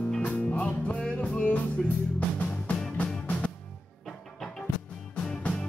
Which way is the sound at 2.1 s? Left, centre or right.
Left.